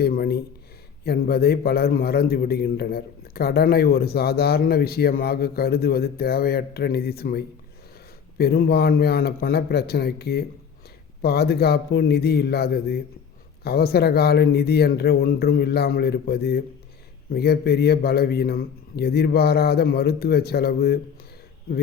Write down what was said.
மணி என்பதை பலர் மறந்து விடுகின்றனர். கடனை ஒரு சாதாரண விஷயமாக கருதுவது தேவையற்ற நிதி சுமை. பெரும்பான்மையான பண பிரச்சனைக்கு பாதுகாப்பு நிதி இல்லாதது. அவசரகால நிதி என்ற ஒன்றும் இல்லாமல் இருப்பது மிகப்பெரிய பலவீனம். எதிர்பாராத மருத்துவ செலவு.